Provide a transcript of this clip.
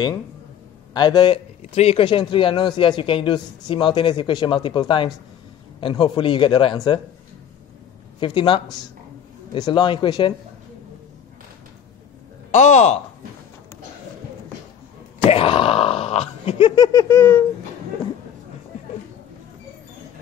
Either three equation, three unknowns. Yes, you can do simultaneous equation multiple times, and hopefully you get the right answer. 15 marks. It's a long equation. Oh! Yeah.